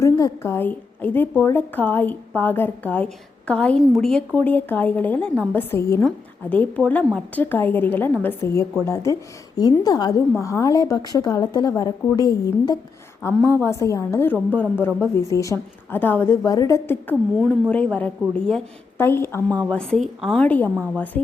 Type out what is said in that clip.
முருங்கைக்காய், இதே போல் காய், பாகற்காய், காயின் முடியக்கூடிய காய்கறிகளை நம்ம செய்யணும். அதே போல் மற்ற காய்கறிகளை நம்ம செய்யக்கூடாது. அதுவும் மகாலயபக்ஷ காலத்தில் வரக்கூடிய இந்த அமாவாசையானது ரொம்ப ரொம்ப ரொம்ப விசேஷம். அதாவது வருடத்துக்கு 3 முறை வரக்கூடிய தை அமாவாசை, ஆடி அமாவாசை,